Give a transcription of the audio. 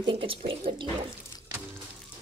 I think it's a pretty good deal.